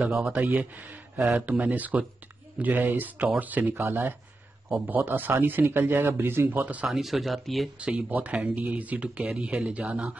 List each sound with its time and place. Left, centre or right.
0.1 s speech: centre
6.9 s speech: centre
7.8 s speech: centre